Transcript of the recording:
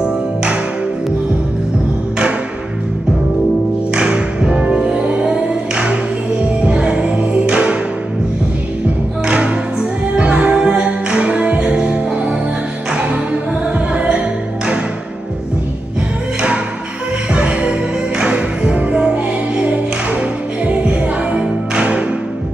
Come on, come on. Hey, I wanna tell you, I wanna.